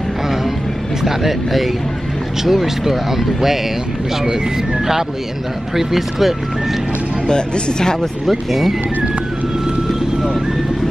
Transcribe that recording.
We stopped at a jewelry store on the way, which was probably in the previous clip. But this is how it's looking.